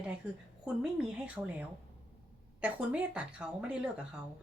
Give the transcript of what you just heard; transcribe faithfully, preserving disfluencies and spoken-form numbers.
ดๆคือคุณไม่มีให้เขาแล้ว แต่คุณไม่ได้ตัดเขาไม่ได้เลิกกับเขา